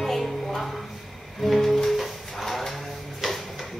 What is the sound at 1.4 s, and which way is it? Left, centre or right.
Music, centre.